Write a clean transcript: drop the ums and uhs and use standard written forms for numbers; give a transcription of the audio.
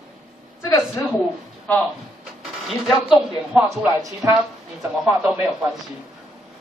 这个石虎啊，你只要重点画出来，其他你怎么画都没有关系。